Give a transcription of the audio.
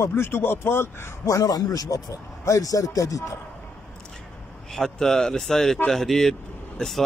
بلشتوا باطفال وإحنا راح نبلش باطفال. هاي رسالة تهديد ترى. حتى رسائل التهديد.